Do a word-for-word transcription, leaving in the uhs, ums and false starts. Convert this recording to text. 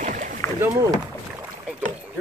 Don't move. Oh, don't move.